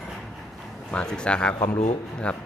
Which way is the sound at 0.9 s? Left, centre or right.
Centre.